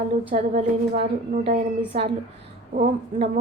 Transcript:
చదవలేని వారు 108 సార్లు ఓం నమో.